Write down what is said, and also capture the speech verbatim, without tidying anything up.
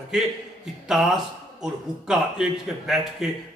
के कि ताश और हुक्का एक जगह बैठ के।